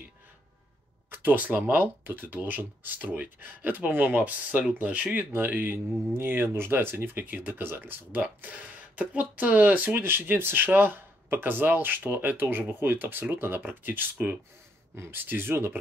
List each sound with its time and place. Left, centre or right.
1.1 s speech: right
5.5 s speech: right